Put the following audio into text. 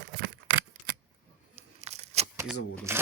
І заводимо.